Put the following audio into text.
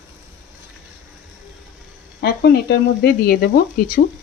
এখন এটার মধ্যে দিয়ে দেব কিছু